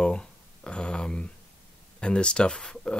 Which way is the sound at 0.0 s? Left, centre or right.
Centre.